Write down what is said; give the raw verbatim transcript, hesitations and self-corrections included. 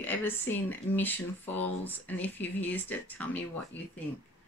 Ever seen Mission Falls? And if you've used it, tell me what you think.